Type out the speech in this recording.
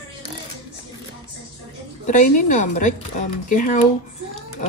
ត្រីនេះនៅអាមេរិកគេហៅ។